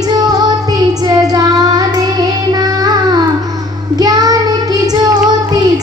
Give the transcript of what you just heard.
ज्योति जगा देना, ज्ञान की ज्योति।